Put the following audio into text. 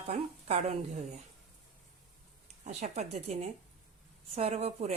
आपण काढून घेऊया. अशा पद्धतीने सर्व पुऱ्या.